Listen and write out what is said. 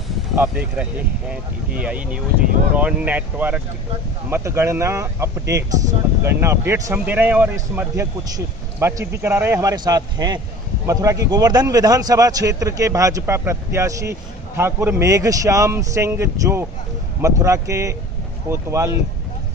आप देख रहे हैं TTI news your own network. मतगणना अपडेट्स हम दे रहे हैं और इस मध्य कुछ बातचीत भी करा रहे हैं। हमारे साथ हैं मथुरा की गोवर्धन विधानसभा क्षेत्र के भाजपा प्रत्याशी ठाकुर मेघश्याम सिंह, जो मथुरा के कोतवाल।